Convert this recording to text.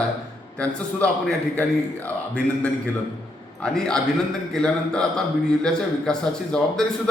आहे, त्यांचंसुद्धा आपण या ठिकाणी अभिनंदन केलं. आणि अभिनंदन केल्यानंतर आता बीड जिल्ह्याच्या विकासाची जबाबदारीसुद्धा.